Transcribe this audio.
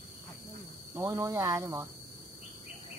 Nối nối nhà chứ mà.